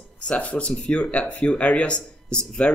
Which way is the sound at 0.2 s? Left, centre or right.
Centre.